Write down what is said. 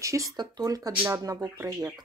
Чисто только для одного проекта.